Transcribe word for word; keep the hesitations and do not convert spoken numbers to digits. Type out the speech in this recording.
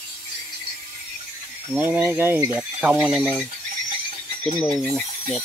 Mấy mấy cái đẹp không anh em ơi, chín mươi nữa nè, đẹp.